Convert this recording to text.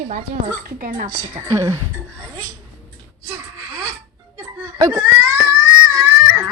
맞으면 어떻게 되나 보자. 응. 아이고.